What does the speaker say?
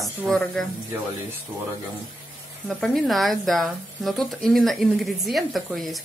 С творога. Делали с творогом. Напоминают, да. Но тут именно ингредиент такой есть.